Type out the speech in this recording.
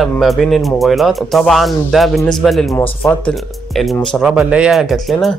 ما بين الموبايلات. طبعا ده بالنسبة للمواصفات المسربه اللي هي جات لنا.